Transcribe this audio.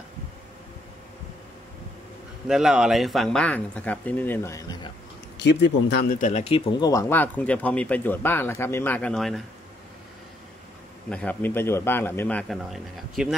ได้เล่าอะไรให้ฟังบ้างนะครับนิดๆหน่อยๆนะครับคลิปที่ผมทำในแต่ละคลิปผมก็หวังว่าคงจะพอมีประโยชน์บ้างนะครับไม่มากก็น้อยนะครับมีประโยชน์บ้างแหละไม่มากก็น้อยนะครับคลิปหน้า